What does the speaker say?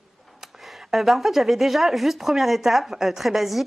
En fait, j'avais déjà juste première étape, très basique.